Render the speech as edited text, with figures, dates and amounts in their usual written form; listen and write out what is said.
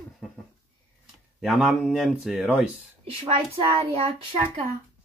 Ja mam Niemcy, Royce. Szwajcaria, Xhaka.